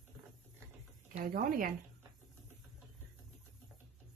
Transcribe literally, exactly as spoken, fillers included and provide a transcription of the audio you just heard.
Got it going again.